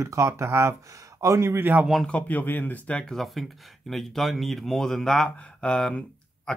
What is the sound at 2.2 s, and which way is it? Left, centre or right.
Speech, left.